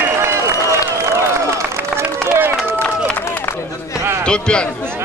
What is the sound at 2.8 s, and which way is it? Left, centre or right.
Run, left.